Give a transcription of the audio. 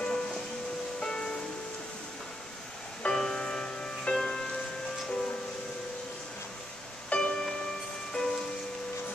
(no speech)